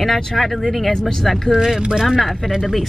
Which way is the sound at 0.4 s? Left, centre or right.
Centre.